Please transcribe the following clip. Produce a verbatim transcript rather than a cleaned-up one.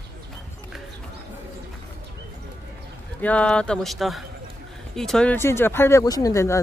야, 따 멋있다. 이 절 지은 지가 팔백오십 년 된다.